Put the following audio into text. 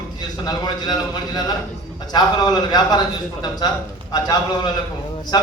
చేస్తూ నల్గొండ జిల్లాలో, ఉమ్మడి జిల్లాలో ఆ చేపల వలలు వ్యాపారం చేసుకుంటాం సార్. ఆ చేపల వలలకు.